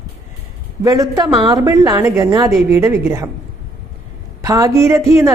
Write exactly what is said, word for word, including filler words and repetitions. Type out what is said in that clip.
വെളുത്ത മാർബിളിലാണ് ഗംഗാദേവിയുടെ വിഗ്രഹം. ഭാഗീരഥി.